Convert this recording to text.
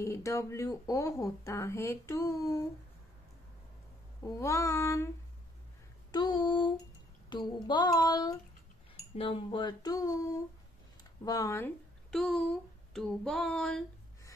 TWO होता है 2. 1 2 2 ball. Number 2 1 2 2 ball.